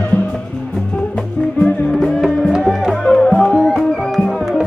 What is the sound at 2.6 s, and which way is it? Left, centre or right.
Music, centre.